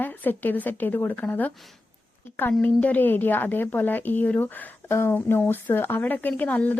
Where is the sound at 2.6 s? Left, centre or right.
Left.